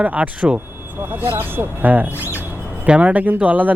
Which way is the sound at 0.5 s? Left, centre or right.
Right.